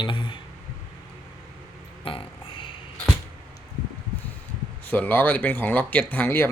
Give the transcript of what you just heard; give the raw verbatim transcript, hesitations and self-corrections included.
นะฮะ อ่า ส่วนล้อก็จะเป็นของล็อกเก็ตทางเรียบ